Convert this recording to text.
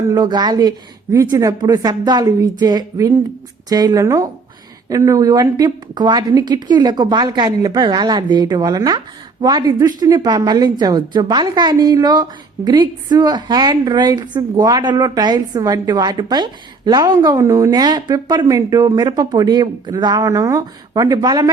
గాలి వీచినప్పుడు శబ్దాలు వీచే విండ్ చైర్లను వంటి వాటిని కిటికీలకు, బాల్కనీలపై వేలాడదీయటం వలన వాటి దృష్టిని మళ్లించవచ్చు. బాల్కనీలో Greeks, hand rails, గోడలు, టైల్స్ వంటి వాటిపై లవంగం నూనె, పిప్పర్మెంటు, మిరపపొడి ద్రావణము వంటి బలమైన.